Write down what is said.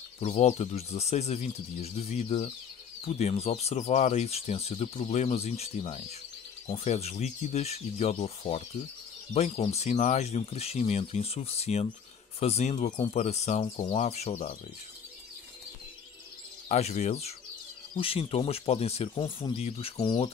Por volta dos 16 a 20 dias de vida, podemos observar a existência de problemas intestinais, com fezes líquidas e de odor forte, bem como sinais de um crescimento insuficiente, fazendo a comparação com aves saudáveis. Às vezes, os sintomas podem ser confundidos com